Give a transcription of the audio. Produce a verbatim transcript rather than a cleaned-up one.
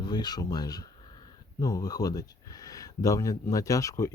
Вийшов майже. Ну, виходить. Дав натяжку.